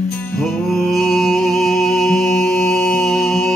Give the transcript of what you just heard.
Oh.